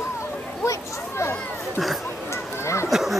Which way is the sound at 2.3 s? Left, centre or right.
Left.